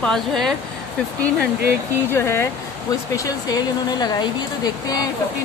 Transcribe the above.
पास जो है 1500 की जो है वो स्पेशल सेल इन्होंने लगाई हुई है। तो देखते हैं।